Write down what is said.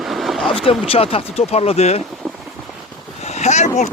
Hafiften bıçağı taktı, toparladı. Her